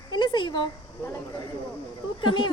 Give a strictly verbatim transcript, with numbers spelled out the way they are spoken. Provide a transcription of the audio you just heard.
என்ன செய்வோம்? தூக்கமே.